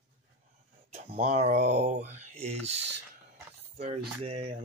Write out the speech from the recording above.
Tomorrow is Thursday.